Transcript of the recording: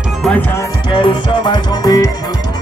Mas antes quero só mais um beijo.